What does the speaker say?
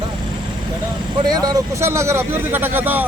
ನೋಡಿ, ನಾನು ಕುಶಾಲನಗರ ಅಭಿವೃದ್ಧಿ ಘಟಕದ.